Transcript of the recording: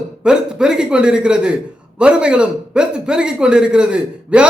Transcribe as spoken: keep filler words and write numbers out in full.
பெரு- பெருகிக் கொண்டிருக்கிறது. வறுமைகளும் பெரு- பெருகிக் கொண்டிருக்கிறது. வியா-